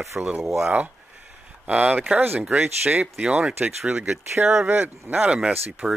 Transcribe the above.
For a little while. The car's in great shape. The owner takes really good care of it. Not a messy person.